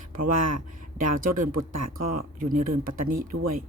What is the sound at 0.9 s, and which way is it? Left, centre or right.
Speech, right.